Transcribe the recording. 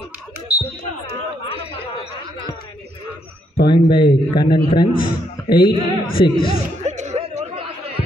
Point by Kannan friends, 8-6.